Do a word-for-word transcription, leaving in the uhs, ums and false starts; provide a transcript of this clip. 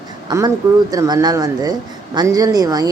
அம்மன் கூழ் ஊற்றுற மறுநாள் வந்து மஞ்சள் நீர் வாங்கி.